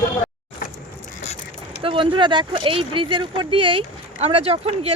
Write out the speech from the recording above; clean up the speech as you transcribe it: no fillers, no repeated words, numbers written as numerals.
তো বন্ধুরা দেখো, এই ব্রিজের উপর দিয়েই আমরা যখন